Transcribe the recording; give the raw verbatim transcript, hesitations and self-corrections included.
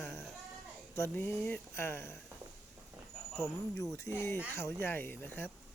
ตอนนี้ ผมอยู่ที่เขาใหญ่นะครับ